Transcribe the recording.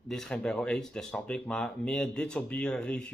Dit is geen barrel aged, dat snap ik. Maar meer dit soort bieren review.